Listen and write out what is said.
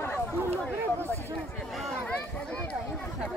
No, però i posti sono.